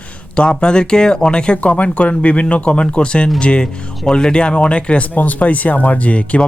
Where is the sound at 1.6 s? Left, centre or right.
Left.